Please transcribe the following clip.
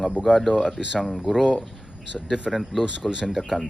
Abogado at isang guro sa different law schools in the country.